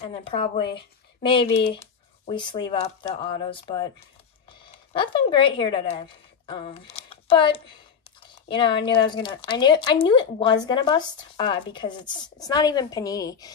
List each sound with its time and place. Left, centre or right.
0.0 s speech: left
4.9 s a woman's voice: left